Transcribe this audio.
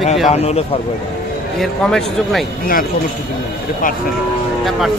52 হলে ছাড়বো এটা। এর কমের সুযোগ নাই? না, কমের সুযোগ নেই, এটা পার্সেন্ট। এটা।